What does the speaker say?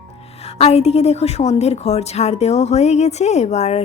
আর এদিকে দেখো সন্ধ্যের ঘর ঝাড় দেওয়া হয়ে গেছে। এবার